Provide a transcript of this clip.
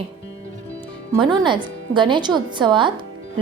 म्हणूनच गणेशोत्सवात.